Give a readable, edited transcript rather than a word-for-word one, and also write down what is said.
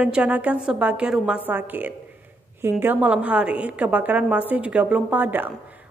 Direncanakan sebagai rumah sakit. Hingga malam hari, kebakaran masih juga belum padam.